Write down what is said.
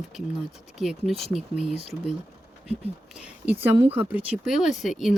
В кімнаті, такий як ночник ми її зробили. І ця муха причепилася і